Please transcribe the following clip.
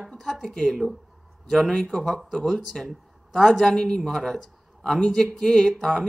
কোথা থেকে এলো? জনৈক ভক্ত বলছেন, তা জানিনি মহারাজ, আমি যে কে তা আমি।